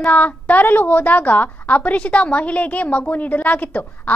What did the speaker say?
ತರಲು ಹೋದಾಗ ಅಪರಿಚಿತ ಮಹಿಳೆಗೆ ಮಗು ನೀಡಲಾಗಿತ್ತು.